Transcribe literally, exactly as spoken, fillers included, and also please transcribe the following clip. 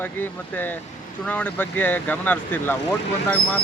ಮತ್ತು ಚುನಾವಣೆ ಬಗ್ಗೆ ಗಮನ ಹರಿಸ್ತಿಲ್ಲ. ಓಟ್ ಬಂದಾಗ ಮಾತ್ರ.